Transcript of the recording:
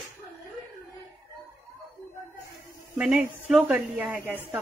मैंने स्लो कर लिया है गैस।